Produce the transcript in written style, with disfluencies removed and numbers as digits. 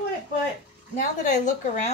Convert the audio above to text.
But now that I look around.